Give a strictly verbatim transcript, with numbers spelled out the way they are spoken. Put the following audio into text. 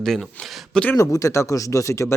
Потрібно бути також досить обережним.